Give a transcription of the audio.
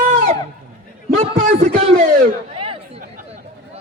30 సెకండ్లు.